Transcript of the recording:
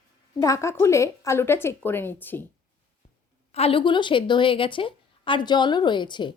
ঢাকা খুলে আলুটা চেক করে নিচ্ছি। আলুগুলো সেদ্ধ হয়ে গেছে আর জলও রয়েছে।